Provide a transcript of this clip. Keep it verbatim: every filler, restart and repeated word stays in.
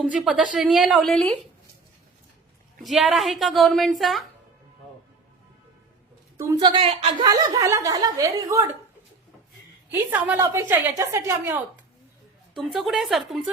तुमची पदश्रेणी आहे लावलेली? जी आर आहे का गव्हर्नमेंटचा? तुमचं काय? अ, घाला घाला घाला. Very good. हीच आम्हाला अपेक्षा, याच्यासाठी आम्ही आहोत. तुमचं कुठे आहे सर तुमचं?